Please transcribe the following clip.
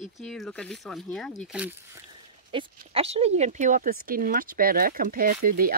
If you look at this one here, you can peel off the skin much better compared to the